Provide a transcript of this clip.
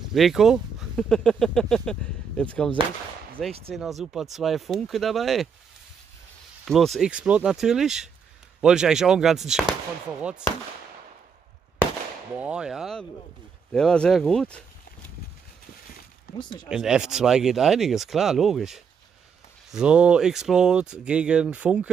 Weco. Jetzt kommt 16er Super 2 Funke dabei. Plus Xplode natürlich. Wollte ich eigentlich auch einen ganzen Schritt von verrotzen. Boah, ja. Der war sehr gut. Muss nicht In F2 geht einiges, klar, logisch. So, Xplode gegen Funke.